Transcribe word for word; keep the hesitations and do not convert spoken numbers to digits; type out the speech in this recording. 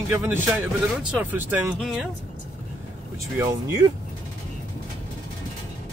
Giving a shout about the road surface down here, which we all knew.